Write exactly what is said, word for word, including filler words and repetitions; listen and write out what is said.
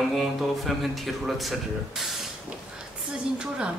员工都纷纷提出了辞职。资金周转。